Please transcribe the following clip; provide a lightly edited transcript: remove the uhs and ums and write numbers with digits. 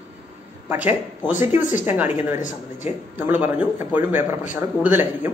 പക്ഷേ positive system കാണിക്കുന്നവരെ സംബന്ധിച്ച് നമ്മൾ പറഞ്ഞു എപ്പോഴും വേപ്പർ പ്രഷർ കൂടുതലായിരിക്കും.